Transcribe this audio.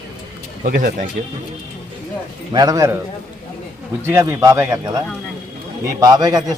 Okay sir, thank you. Madam గారు, బుజ్జిగా మీ బాబాయ్ గారు కదా, మీ బాబాయ్ గారు.